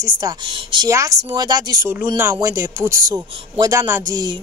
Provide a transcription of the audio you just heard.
Sister, she asked me whether this olu now when they put so, whether na the.